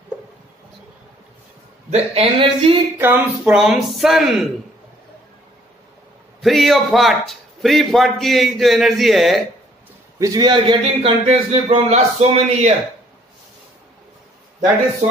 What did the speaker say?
The energy comes from sun, free of part, free part की जो energy है which we are getting continuously from last so many year, that is.